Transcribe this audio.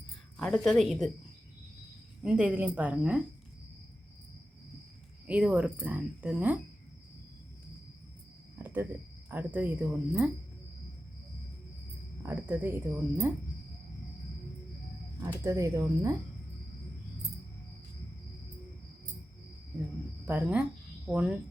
அடுத்தது இது, இந்த இதுலேயும் பாருங்கள், இது ஒரு பிளான்ட்டுங்க. அடுத்தது இது ஒன்று, அடுத்தது இது ஒன்று, அடுத்தது இது ஒன்று, இது ஒன்று. பாருங்கள், 1.